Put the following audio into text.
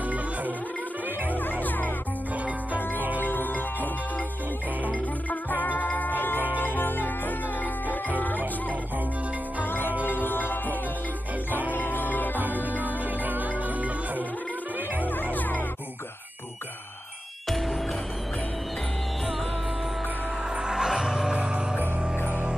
Booga, booga.